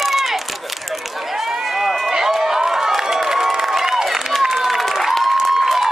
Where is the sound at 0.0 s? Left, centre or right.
Centre.